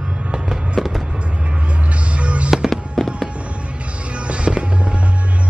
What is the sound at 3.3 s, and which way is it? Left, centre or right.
Music, right.